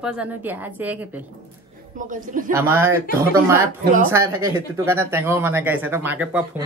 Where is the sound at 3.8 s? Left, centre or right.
Right.